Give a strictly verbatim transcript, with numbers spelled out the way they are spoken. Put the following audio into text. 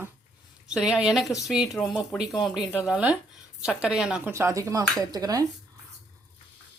சரியா? எனக்கு ஸ்வீட் ரொம்ப பிடிக்கும் அப்படின்றதால சர்க்கரையை நான் கொஞ்சம் அதிகமாக சேர்த்துக்கிறேன்.